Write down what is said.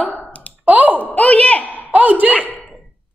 Oh! Oh yeah! Oh, dude!